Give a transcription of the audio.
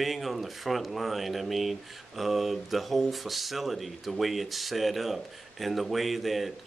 Being on the front line, I mean, the whole facility, the way it's set up, and the way that